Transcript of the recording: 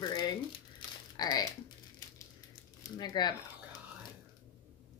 All right. I'm gonna grab. Oh, God.